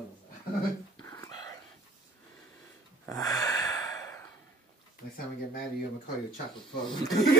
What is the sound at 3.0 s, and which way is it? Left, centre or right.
Breathing, centre.